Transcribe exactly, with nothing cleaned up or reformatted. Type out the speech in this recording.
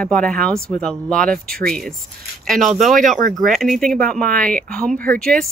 I bought a house with a lot of trees. And although I don't regret anything about my home purchase,